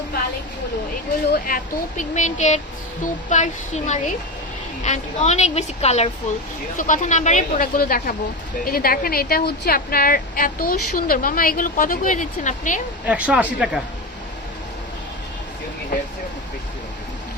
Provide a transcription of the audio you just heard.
প্যালেটগুলো, এগুলো এত pigmented, super শিমারি and অনেক বেশি কালারফুল। তো কথা না বাড়িয়ে প্রোডাক্টগুলো দেখাবো। এই যে দেখেন, এটা হচ্ছে আপনার এত সুন্দর। মামা, এগুলো কত করে দিচ্ছেন আপনি? 180 টাকা।